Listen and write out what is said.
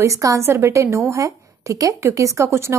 तो इसका आंसर बेटे नो है, ठीक है, क्योंकि इसका कुछ ना।